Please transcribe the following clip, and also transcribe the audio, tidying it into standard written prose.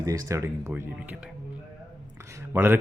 വിദേശത്ത് എവിടെയെങ്കിലും പോയി ജീവിക്കട്ടെ. വളരെ.